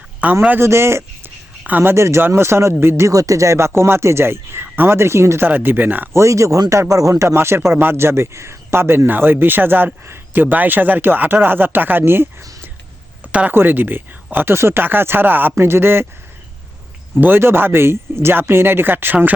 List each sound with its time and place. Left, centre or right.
0.2 s a man's voice: right
0.6 s a man's voice: right
3.1 s speech: right
3.7 s a man's voice: right
4.9 s a man's voice: right
5.5 s speech: right
6.1 s speech: right
7.3 s speech: right
13.5 s speech: right
17.2 s speech: right